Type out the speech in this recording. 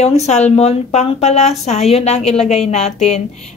Yung salmon pangpalasa, yun ang ilagay natin.